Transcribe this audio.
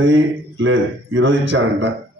లేదు, ఈరోజు ఇచ్చారంట.